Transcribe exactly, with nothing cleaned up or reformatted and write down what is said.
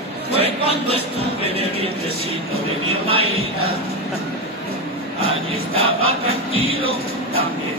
Fue cuando estuve en el vientrecito de mi hermanita. Allí estaba tranquilo, también.